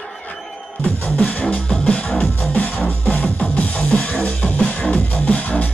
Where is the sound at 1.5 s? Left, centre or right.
Left.